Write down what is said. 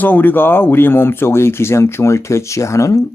우리가 우리 몸속의 기생충을 퇴치하는